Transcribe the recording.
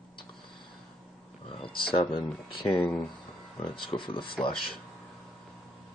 Wild 7, king. Let's go for the flush.